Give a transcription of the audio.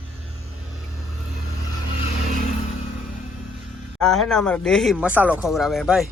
આ હે ને અમારે દેહી મસાલો ખવડાવે ભાઈ.